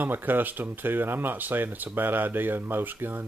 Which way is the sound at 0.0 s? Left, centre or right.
Right.